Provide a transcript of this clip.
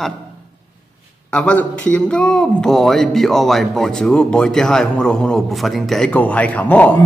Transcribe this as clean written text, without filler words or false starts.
A va zuk thiem daw, boy, BOY, boy chu, Bawite hai hung ro, hung ro, bu fa ding ti ei ko hai kha maw.